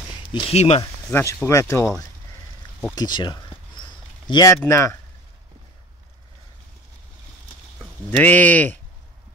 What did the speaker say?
Ih ima, znači pogledajte ovo ovde, okićeno. Jedna, dve,